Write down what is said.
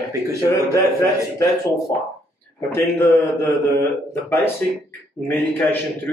Because So that's all fine. But then the basic medication through